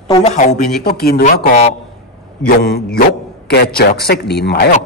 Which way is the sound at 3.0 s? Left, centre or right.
Left.